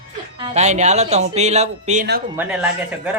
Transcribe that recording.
કાંઈ નહીં, હાલો તો હું પી નાખું, મને લાગે છે ગરમ.